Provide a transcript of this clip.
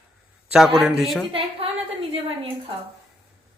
চা করে এনে দিয়েছো। তাই খাও না তো নিজে বানিয়ে খাও।